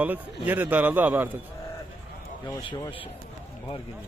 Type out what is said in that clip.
Yer de daraldı abi artık. Yavaş yavaş bahar geliyor.